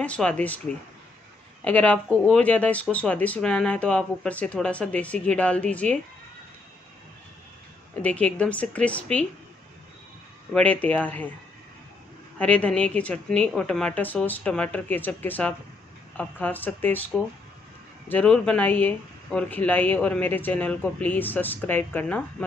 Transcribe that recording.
स्वादिष्ट भी। अगर आपको और ज़्यादा इसको स्वादिष्ट बनाना है तो आप ऊपर से थोड़ा सा देसी घी डाल दीजिए। देखिए एकदम से क्रिस्पी वड़े तैयार हैं। हरे धनिया की चटनी और टमाटर सॉस, टमाटर केचप के साथ आप खा सकते हैं इसको। ज़रूर बनाइए और खिलाइए और मेरे चैनल को प्लीज़ सब्सक्राइब करना मत।